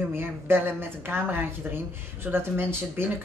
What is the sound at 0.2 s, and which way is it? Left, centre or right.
Speech, right.